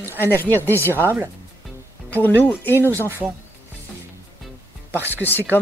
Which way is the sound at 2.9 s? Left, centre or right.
Right.